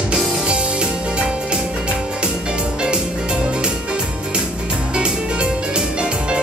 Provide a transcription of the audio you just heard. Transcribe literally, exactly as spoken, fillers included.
(no speech)